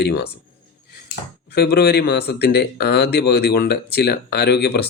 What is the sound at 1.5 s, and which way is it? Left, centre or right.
Speech, left.